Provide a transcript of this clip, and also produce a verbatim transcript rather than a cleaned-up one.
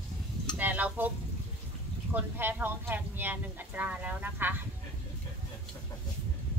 แต่เราพบ คนแพ้ท้องแทนเมียหนึ่งอัตราแล้วนะคะ